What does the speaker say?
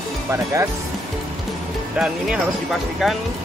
pada gas. Dan ini harus dipastikan.